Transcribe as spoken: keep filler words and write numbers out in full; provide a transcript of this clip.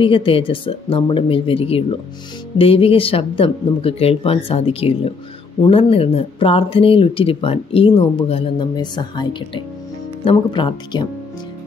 ദൈവിക തേജസ് നമ്മുടെ മേൽ വരികയുള്ളൂ. ദൈവിക ശബ്ദം നമുക്ക് കേൾപ്പാൻ സാധിക്കുകയുള്ളൂ. ഉണർന്നിരുന്ന് പ്രാർത്ഥനയിൽ ഉറ്റിരിപ്പാൻ ഈ നോമ്പുകാലം നമ്മെ സഹായിക്കട്ടെ. നമുക്ക് പ്രാർത്ഥിക്കാം.